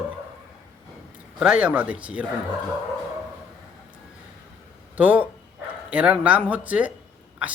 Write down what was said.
প্রায় আমরা দেখছি এরকম ঘটনা। তো এনার নাম হচ্ছে।